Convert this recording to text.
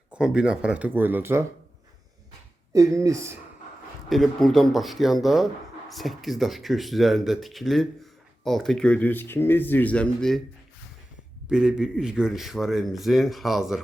Kombin aparatı qoyulacaq. Evimiz elə buradan başlayanda 8 daş kürsü üzərində tikilib. Altı gördüyünüz kimi zirzəmidir. Belə bir üz görünüşü var evimizin. Hazır.